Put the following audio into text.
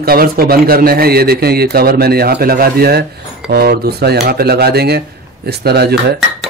Covers को बंद करने हैं। ये देखें, ये कवर मैंने यहाँ पे लगा दिया है और दूसरा यहाँ पे लगा देंगे। इस तरह जो है।